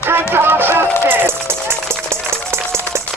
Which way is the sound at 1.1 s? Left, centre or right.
Right.